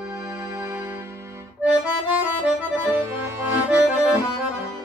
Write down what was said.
(no speech)